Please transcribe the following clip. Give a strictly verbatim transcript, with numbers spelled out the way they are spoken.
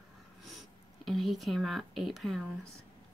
And he came out eight pounds.